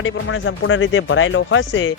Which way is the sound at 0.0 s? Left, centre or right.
Left.